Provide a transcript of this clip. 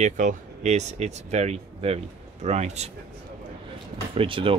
Vehicle is it's very, very bright. The fridge though.